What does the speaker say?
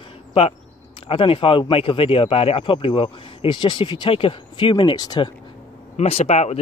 But I don't know if I'll make a video about it, I probably will. It's just if you take a few minutes to mess about with